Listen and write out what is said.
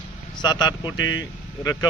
7-8 कोटी रक्कम.